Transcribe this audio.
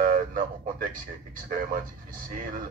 Nan yon kontèks ki ekstrèmeman difisil.